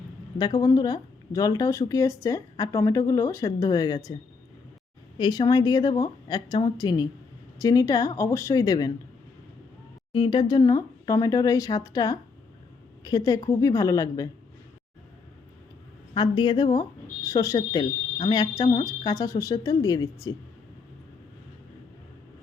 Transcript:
দেখো বন্ধুরা, জলটাও শুকিয়ে এসছে আর টমেটোগুলোও সেদ্ধ হয়ে গেছে। এই সময় দিয়ে দেব 1 চামচ চিনি। চিনিটা অবশ্যই দেবেন। চিনিটার জন্য টমেটোর এই স্বাদটা খেতে খুবই ভালো লাগবে। আর দিয়ে দেব সর্ষের তেল। আমি 1 চামচ কাঁচা সর্ষের তেল দিয়ে দিচ্ছি।